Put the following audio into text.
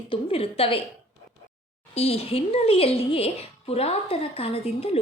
ತುಂಬಿರುತ್ತವೆ. ಈ ಹಿನ್ನೆಲೆಯಲ್ಲಿಯೇ ಪುರಾತನ ಕಾಲದಿಂದಲೂ.